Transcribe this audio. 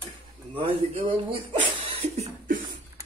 Non, esse aqui é muito.